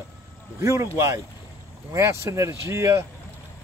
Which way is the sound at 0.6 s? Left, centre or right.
Right.